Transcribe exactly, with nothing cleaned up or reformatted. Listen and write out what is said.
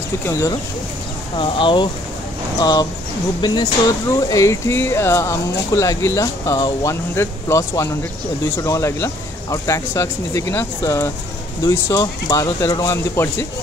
କେଉଁଝର। ଆଉ ଭୁବନେଶ୍ୱରରୁ ଏଇଠି ଆମକୁ ଲାଗିଲା one hundred plus one hundred, ଦୁଇଶହ ଟଙ୍କା ଲାଗିଲା। ଆଉ ଟ୍ୟାକ୍ସ ଫ୍ୟାକ୍ସ ମିଶିକିନା ଦୁଇଶହ ବାର ତେର ଟଙ୍କା ଏମିତି ପଡ଼ିଛି।